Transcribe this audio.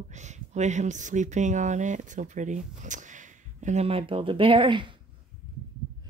with him sleeping on it. It's so pretty. And then my Build-A-Bear.